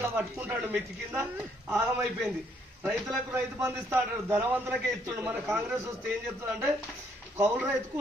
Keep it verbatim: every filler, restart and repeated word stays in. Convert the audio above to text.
పట్టుకుంటాడు మెత్తి కింద ఆగమైపోయింది. రైతులకు రైతు బంధు ఇస్తా అంటాడు, ధనవంతులకే ఇస్తుండు. మన కాంగ్రెస్ వస్తే ఏం చెప్తాడంటే కౌలు రైతుకు.